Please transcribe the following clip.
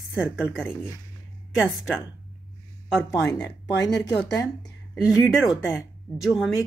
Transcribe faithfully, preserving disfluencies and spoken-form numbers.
Circle करेंगे। Castle और पाइनर, पाइनर क्या होता है? लीडर होता है जो हमें।